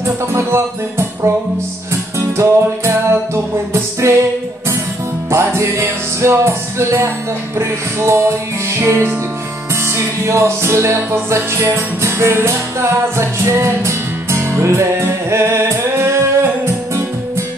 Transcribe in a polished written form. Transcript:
Ответом на главный вопрос. Только думай быстрее. Падение звезд, лето пришло, исчезнет. Всерьез лето, зачем тебе лето, зачем лето?